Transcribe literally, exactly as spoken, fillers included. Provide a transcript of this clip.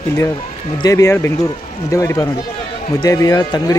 ಇಲ್ಲಿ ಮುದ್ದೇಬಿಹಾಳ್ ಬೆಂಗಳೂರು ಮುದ್ದೇಬಿಹಾಳ್ ಡಿಪೋ ನೋಡಿ. ಮುದ್ದೇಬಿಹಾಳ್ ತಂಗಡಿ.